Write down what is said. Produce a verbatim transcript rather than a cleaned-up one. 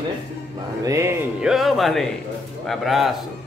Né? Marlene, ô Marlene, um abraço.